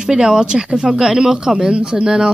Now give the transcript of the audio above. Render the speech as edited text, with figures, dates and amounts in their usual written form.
Video, I'll check if I've got any more comments and then I'll